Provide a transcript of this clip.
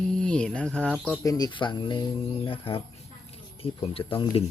นี่นะครับก็เป็นอีกฝั่งหนึ่งนะครับ ที่ผมจะต้องดึง